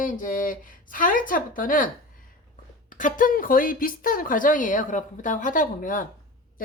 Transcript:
이제 4회차부터는 같은 거의 비슷한 과정이에요. 그럼 보다 하다 보면.